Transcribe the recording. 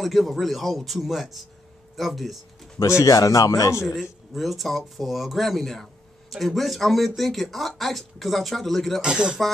To give a really whole 2 months of this. But she got a nomination. Nominated, real talk, for a Grammy now. In which I'm in thinking, because I tried to look it up, I couldn't find.